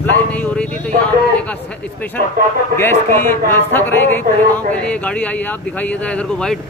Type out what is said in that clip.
Supply नहीं हो रही थी, तो यहाँ आपने देखा स्पेशल गैस की व्यवस्था कराई गई पूरे गांव के लिए। गाड़ी आई है, आप दिखाइए जरा इधर को वाइट।